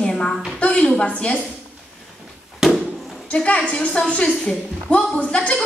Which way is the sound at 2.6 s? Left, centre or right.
Centre.